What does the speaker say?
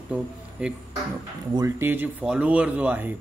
एक voltage follower जो आहे.